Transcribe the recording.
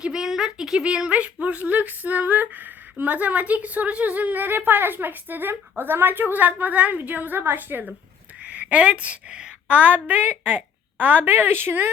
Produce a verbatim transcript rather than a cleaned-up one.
iki bin yirmi dört iki bin yirmi beş bursluluk sınavı matematik soru çözümleri paylaşmak istedim. O zaman çok uzatmadan videomuza başlayalım. Evet, A B, A B ışını.